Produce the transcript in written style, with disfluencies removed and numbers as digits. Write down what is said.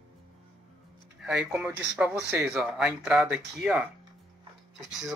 Aí, como eu disse pra vocês, ó, a entrada aqui, ó, vocês precisam